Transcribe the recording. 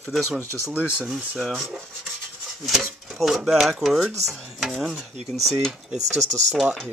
For this one's just loosened, so we just pull it backwards, and you can see it's just a slot here.